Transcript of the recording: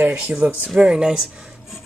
There, he looks very nice.